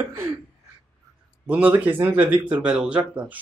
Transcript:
Bunun adı kesinlikle Victor Bell olacak da.